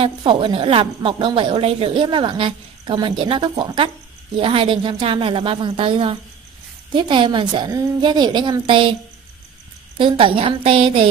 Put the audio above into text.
Phụ nữa là một đơn vị ô ly rưỡi mấy bạn nghe. Còn mình chỉ nói cái khoảng cách giữa hai đường song song này là 3/4 thôi. Tiếp theo mình sẽ giới thiệu đến âm T. Tương tự như âm T thì.